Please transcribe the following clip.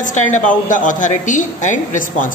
Understand about the authority and responsibility.